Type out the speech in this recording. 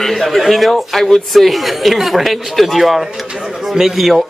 You know, I would say in French that you are making your